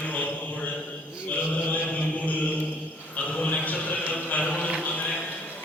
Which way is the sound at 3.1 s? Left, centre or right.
Left.